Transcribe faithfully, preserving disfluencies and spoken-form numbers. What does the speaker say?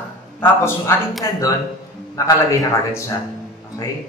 Tapos, yung ating tendon, nakalagay na kagad siya. Okay?